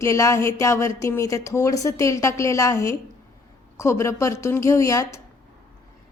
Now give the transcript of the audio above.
आहे, त्यावरती मी इथे थोडंसं तेल टाकलेलं आहे. खोबरं परतून घेऊयात.